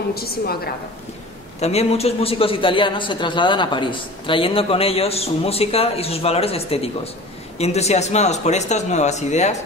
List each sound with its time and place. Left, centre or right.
0.1 s a woman's voice: left
1.6 s a man's voice: left